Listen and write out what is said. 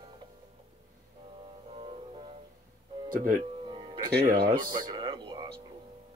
It's a bit That sure doesn't look chaos. like an animal hospital.